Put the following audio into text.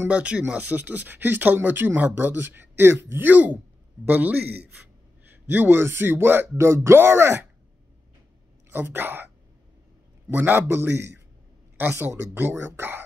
About you, my sisters. He's talking about you, my brothers. If you believe, you will see what? The glory of God. When I believe, I saw the glory of God.